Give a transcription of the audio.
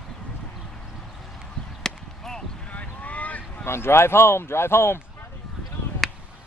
Come on, drive home, drive home.